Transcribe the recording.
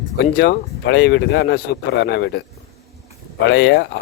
கொஞ்சம் பழைய வீடு தான், ஆனால் சூப்பரான வீடு. பழைய.